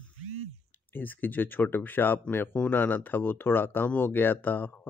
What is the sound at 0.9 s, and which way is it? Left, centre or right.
Speech, left.